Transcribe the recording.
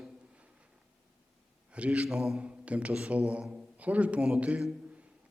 Грішного, тимчасового, хочуть повноти.